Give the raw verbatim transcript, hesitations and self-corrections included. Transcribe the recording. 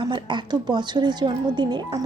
আমার এত বছরের জন্মদিনে।